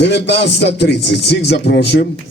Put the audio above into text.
19:30. Всіх запрошуємо.